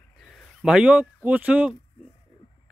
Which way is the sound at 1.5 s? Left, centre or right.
Right.